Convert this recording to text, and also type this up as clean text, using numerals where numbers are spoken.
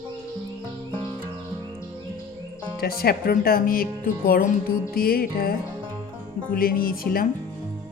এটা স্যাফরনটা আমি একটু গরম দুধ দিয়ে এটা গুলে নিয়েছিলাম।